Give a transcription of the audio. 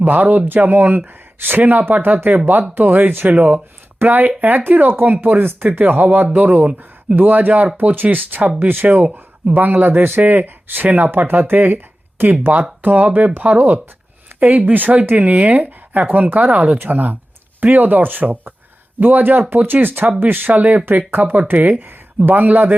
ভারত যেমন সেনা পাঠাতে বাধ্য হয়েছিল, প্রায় একই রকম পরিস্থিতি হওয়ার দরুন 2025-26-এও বাংলাদেশে সেনা পাঠাতে কি বাধ্য হবে ভারত? এই বিষয়টি নিয়ে এখনকার আলোচনা। প্রিয় দর্শক, 2025-26 সালের প্রেক্ষাপটে বাংলাদেশ।